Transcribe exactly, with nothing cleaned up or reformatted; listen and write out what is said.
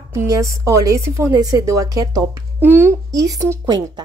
Olha, esse fornecedor aqui é top, um e cinquenta.